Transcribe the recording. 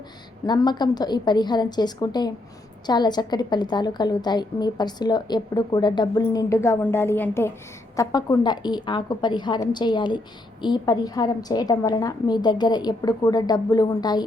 నమ్మకంతో ఈ పరిహారం చేసుకుంటే చాలా చక్కటి ఫలితాలు కలుగుతాయి. మీ పర్సులో ఎప్పుడు కూడా డబ్బులు నిండుగా ఉండాలి అంటే తప్పకుండా ఈ ఆకు పరిహారం చేయాలి. ఈ పరిహారం చేయటం వలన మీ దగ్గర ఎప్పుడు కూడా డబ్బులు ఉంటాయి.